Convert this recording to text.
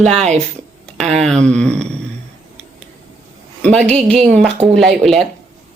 Life, magiging makulay ulit.